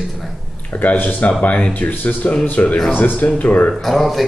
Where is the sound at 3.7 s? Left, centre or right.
Centre.